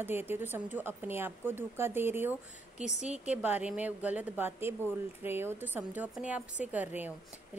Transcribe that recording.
देते हो तो समझो अपने आप को धोखा दे रहे हो। किसी के बारे में गलत बातें बोल रहे हो तो समझो अपने आप से कर रहे हो।